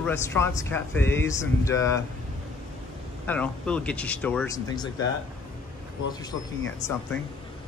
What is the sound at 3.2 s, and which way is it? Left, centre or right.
Speech, centre.